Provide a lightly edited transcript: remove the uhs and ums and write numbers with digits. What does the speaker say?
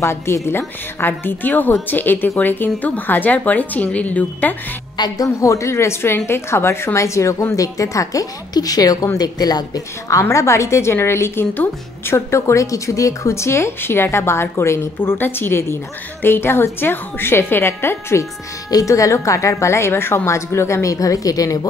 বাদ দিয়ে দিলাম। আর দ্বিতীয় হচ্ছে এতে করে কিন্তু ভাজার পরে চিংড়ির লুকটা একদম হোটেল রেস্টুরেন্টে খাবার সময় যেরকম দেখতে থাকে ঠিক সেরকম দেখতে লাগবে। আমরা বাড়িতে জেনারেলি কিন্তু ছোট্ট করে কিছু দিয়ে খুচিয়ে শিরাটা বার করে নিই, পুরোটা চিড়ে দিই না। তো এইটা হচ্ছে শেফের একটা ট্রিক্স। এই তো গেল কাটার পালা। এবার সব মাছগুলোকে আমি এইভাবে কেটে নেব।